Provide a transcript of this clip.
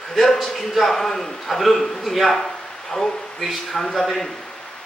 그대로 지킨 자 하는 자들은 누구냐? 바로 외식하는 자들입니다.